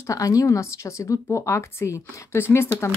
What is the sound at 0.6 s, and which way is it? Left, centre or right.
A woman's voice, left.